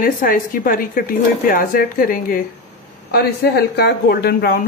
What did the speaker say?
Size की बारीक कटी हुई प्याज ऐड करेंगे और इसे हल्का गोल्डन ब्राउन।